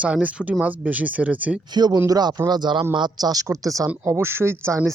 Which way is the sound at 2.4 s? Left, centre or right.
Right.